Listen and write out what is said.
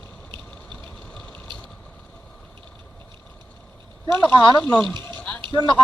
Sino nakahanap nun? Sino?